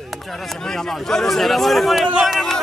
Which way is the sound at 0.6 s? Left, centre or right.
Centre.